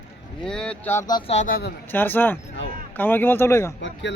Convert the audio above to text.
हे 4 दात, 6 दात. 4-6. कामा किंमत चालू आहे का? पक्के.